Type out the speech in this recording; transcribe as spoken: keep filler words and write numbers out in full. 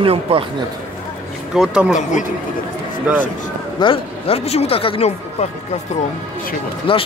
Огнем пахнет. Кого-то там жгут. Там выйдем туда? Да. Знаешь, знаешь, почему так огнем пахнет костром? Почему? Наш